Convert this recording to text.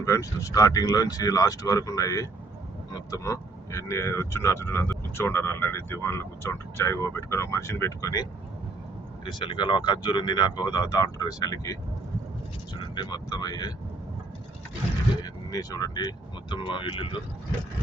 Friends, starting లోంచి last వరకు ఉన్నాయి మొత్తము. ఎన్ని వచ్చున్నారు చూడండి, అందరూ కూర్చోండారు ఆల్రెడీ. దివాన్లో కూర్చోంటారు, చాయ్ పెట్టుకొని ఒక మనిషిని పెట్టుకొని. ఈ చలికాలం ఖర్జూరం తినాక తాగుతా ఉంటారు ఈ చలికి. చూడండి మొత్తం అయ్యే ఎన్ని చూడండి మొత్తం ఇల్లులు.